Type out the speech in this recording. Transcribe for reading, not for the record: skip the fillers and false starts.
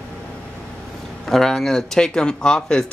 Alright, I'm going to take him off his